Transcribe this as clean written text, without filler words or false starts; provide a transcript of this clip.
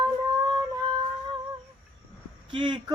কি।